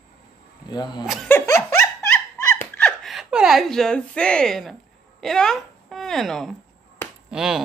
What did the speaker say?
Yeah, man. But I'm just saying, you know? You know.